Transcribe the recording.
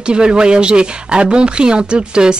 Qui veulent voyager à bon prix en toute.